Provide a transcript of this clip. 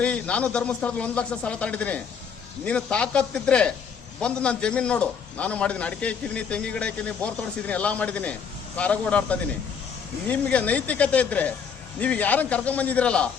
ನಾನು ಧರ್ಮಸ್ಥಳದಲ್ಲಿ 1 ಲಕ್ಷ ಸಾಲ ತಗೊಂಡಿದ್ದೀನಿ. ನೀನು ತಾಕತ್ತಿದ್ರೆ ಬಂದು ನನ್ನ ಜಮೀನು ನೋಡು. ನಾನು ಮಾಡಿದ್ದೀನಿ, ಅಡಿಕೆ ಇಕ್ಕಿದ್ದೀನಿ, ತೆಂಗಿನ ಗಿಡ ಇಕ್ಕಿದ್ದೀನಿ, ಬೋರ್ ತೋರಿಸಿದ್ದೀನಿ, ಎಲ್ಲ ಮಾಡಿದ್ದೀನಿ, ಕಾರಾಗ ಓಡಾಡ್ತಾ ಇದ್ದೀನಿ. ನಿಮಗೆ ನೈತಿಕತೆ ಇದ್ರೆ ನೀವು ಯಾರನ್ನು ಕರ್ಕೊಂಬಂದಿದ್ದೀರಲ್ಲ.